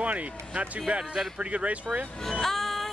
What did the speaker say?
Not too bad. Is that a pretty good race for you?